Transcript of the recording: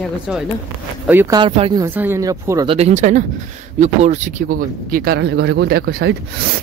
छ होइन। अब यो कार पार्किङहरू छ, यहाँनिर फोहोरहरू त देखिन्छ होइन। यो फोहोर सिकिएको के कारणले गरेको त्यहाँको साइड।